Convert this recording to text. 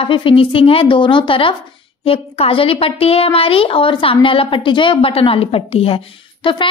काफ़ी फिनिशिंग है दोनों तरफ। एक काजली पट्टी है हमारी और सामने वाला पट्टी जो है बटन वाली पट्टी है। तो फ्रेंड।